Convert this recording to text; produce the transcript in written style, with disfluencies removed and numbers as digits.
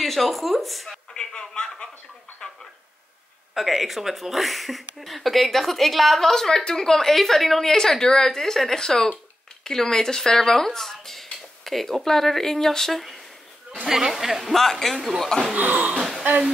Je zo goed? Oké, maar wat als ik ongesteld word? Oké, ik stop met vloggen. Oké, ik dacht dat ik laat was, maar toen kwam Eva die nog niet eens haar deur uit is en echt zo kilometers verder woont. Oké, oplader erin jassen. Maar één keer. Een